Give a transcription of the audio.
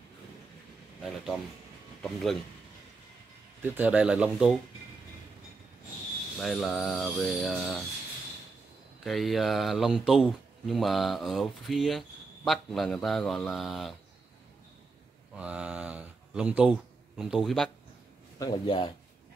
Đây là trâm rừng. Tiếp theo đây là long tu. Đây là về cây long tu, nhưng mà ở phía bắc là người ta gọi là long tu phía bắc, rất là dài.